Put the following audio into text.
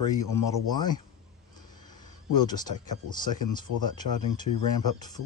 3 or Model Y. We'll just take a couple of seconds for that charging to ramp up to full.